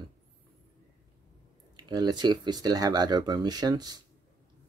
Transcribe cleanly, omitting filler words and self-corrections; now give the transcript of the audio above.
Okay, let's see if we still have other permissions.